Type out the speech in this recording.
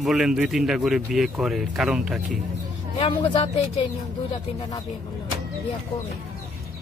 বললেন দুই তিনটা করে বিয়ে করে, কারণটা কি? আমাকে যাতে এইটাই নিয়ম, দুইটা তিনটা না বিয়ে করলে হয় না, বিয়ে করে।